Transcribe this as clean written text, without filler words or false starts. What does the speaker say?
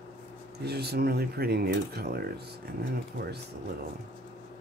These are some really pretty nude colors. And then, of course, the little